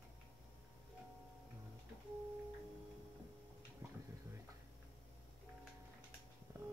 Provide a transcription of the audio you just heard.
Quick, quick, quick, quick.